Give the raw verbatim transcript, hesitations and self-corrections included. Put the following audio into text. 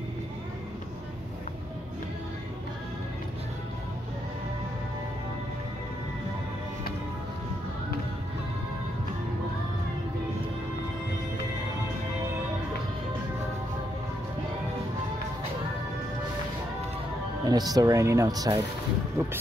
And it's still raining outside. Oops.